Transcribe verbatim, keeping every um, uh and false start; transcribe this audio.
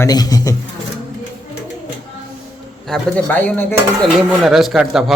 આ બધી બાઈઓને કઈ રીતે લીંબુના રસ કાઢતા.